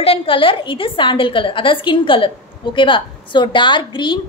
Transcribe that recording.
Golden colour, இது சாண்டில் colour, அதாவது skin colour. ஓகேவா? So dark green.